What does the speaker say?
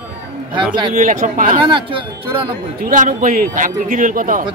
গরু বিক্রি হইল 105। না, না, 94। 94। আর বিক্রি হইল কত?